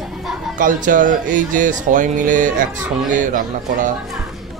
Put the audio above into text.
Culture, এই যে সবাই মিলে একসঙ্গে রান্না করা।